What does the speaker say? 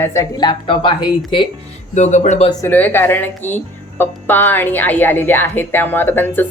यासाठी लॅपटॉप आहे इथे. दोघं पण बसलोय, कारण की पप्पा आणि आई आलेले आहेत, त्यामुळे आता त्यांचं.